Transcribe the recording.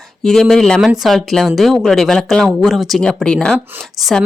இதேமாரி லெமன் சால்ட்டில் வந்து உங்களுடைய விளக்கெல்லாம் ஊற வச்சிங்க அப்படின்னா செம.